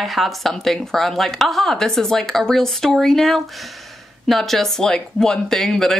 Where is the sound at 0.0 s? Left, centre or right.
Centre.